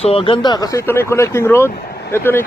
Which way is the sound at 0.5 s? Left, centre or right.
Left.